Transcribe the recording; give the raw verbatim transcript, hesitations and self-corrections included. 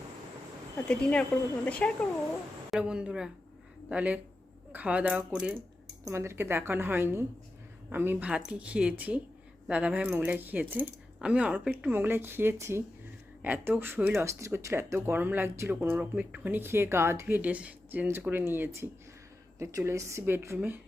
রাতে ডিনার করবো, তোমাদের শেয়ার করবো। হ্যালো বন্ধুরা, তাহলে খাওয়া দাওয়া করে তোমাদেরকে দেখানো হয়নি। আমি ভাতই খেয়েছি, দাদাভাই মোগলাই খেয়েছে, আমি অল্প একটু মোগলাই খেয়েছি। এত শরীর অস্থির করছিলো, এত গরম লাগছিলো, কোনো রকম একটুখানি খেয়ে গা ধুয়ে ড্রেস চেঞ্জ করে নিয়েছি। তো চলে এসেছি বেডরুমে।